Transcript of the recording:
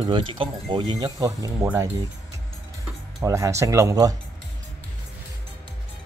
Rưỡi chỉ có một bộ duy nhất thôi, nhưng bộ này thì gọi là hàng xanh lồng thôi.